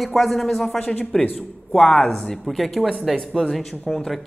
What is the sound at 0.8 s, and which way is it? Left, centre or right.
Speech, left.